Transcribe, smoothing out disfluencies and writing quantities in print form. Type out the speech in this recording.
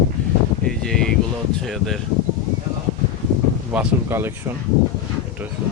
এই যে এইগুলো হচ্ছে এদের বাছুর কালেকশন। এটা।